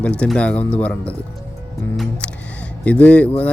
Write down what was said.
അമ്പലത്തിന്റെ അകമെന്ന് പറയുന്നത്. ഇത്.